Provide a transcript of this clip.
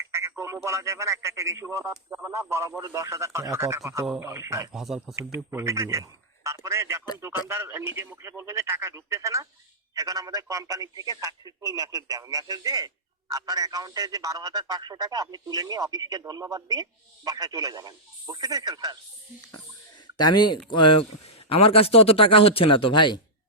টাকা কমও বলা যাবে না, 1 টাকা বেশি বলা যাবে না, বরাবর 10,500 টাকার কথা আপাতত বলতে হবে স্যার। হাজার পাঁচেক দিয়ে পরে দিব। তারপরে যখন দোকানদার নিজে মুখে বলবে যে টাকা ঢুকতেছে না, সেখানে আমাদের কোম্পানি থেকে সাকসেসফুল মেসেজ যাবে। মেসেজ দিয়ে আপনার অ্যাকাউন্টে যে 12,500 টাকা আপনি তুলে নিয়ে অফিসকে ধন্যবাদ দিয়ে বাসায় চলে যাবেন। বুঝতে পেরেছেন স্যার? তা আমি আমার কাছে তো অত টাকা হচ্ছে না তো ভাই।